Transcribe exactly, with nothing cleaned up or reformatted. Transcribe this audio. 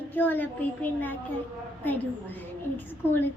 എനിക്ക് ഓലപ്പീപ്പി ഉണ്ടാക്കാൻ തരൂ. എനിക്ക് സ്കൂളിൽ.